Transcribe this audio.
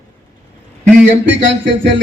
ಈ MP ಕಾನ್ಸ್ಟಿಟ್ಯೂನ್ಸಿಯಲ್ಲಿ.